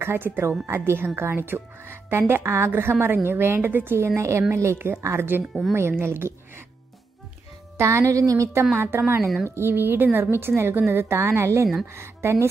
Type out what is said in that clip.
രേഖാചിത്രവും അദ്ദേഹം കാണിച്ചു. തന്റെ ആഗ്രഹമറിഞ്ഞ് വേണ്ടത് ചെയ്യുന്ന MLAക്ക് അർജുൻ ഉമ്മയും നൽകി. താനൊരു നിമിത്തം മാത്രമാണെന്നും ഈ വീട് നിർമ്മിച്ചു നൽകുന്നത് താനല്ലെന്നും തന്നെ.